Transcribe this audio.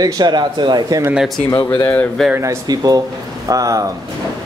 Big shout out to like him and their team over there. They're very nice people.